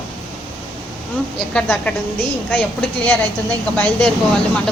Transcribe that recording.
ఎక్కడిదక్కడ ఉంది. ఇంకా ఎప్పుడు క్లియర్ అవుతుందో, ఇంకా బయలుదేరుకోవాలి. మండపం.